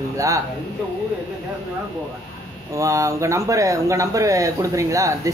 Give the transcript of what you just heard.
எந்த ஊர் எந்த தேசம் வேணாலும் போவேன். உங்கள் நம்பரு கொடுக்குறீங்களா?